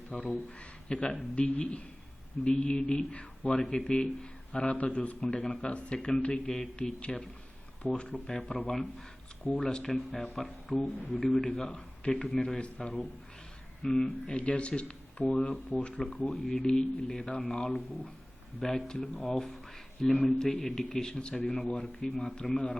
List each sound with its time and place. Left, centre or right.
0.1 s speech: centre
3.6 s speech: centre
9.4 s speech: left
9.6 s speech: centre
11.7 s a man's voice: left
16.2 s speech: centre
22.5 s speech: centre